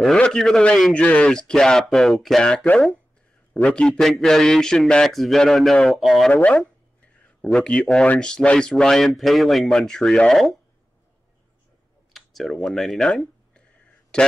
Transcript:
Rookie for the Rangers, Kaapo Kakko. Rookie pink variation, Max Veronneau, Ottawa. Rookie orange slice, Ryan Poehling, Montreal. It's out of 199.